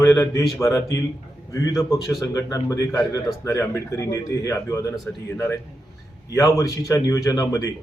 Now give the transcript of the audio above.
वेळेला देशभरातील विविध पक्ष संघटनांमध्ये कार्यरत असणारे आंबेडकरी नेते हे अभिवादनासाठी येणार आहेत. या वर्षीच्या नियोजनामध्ये.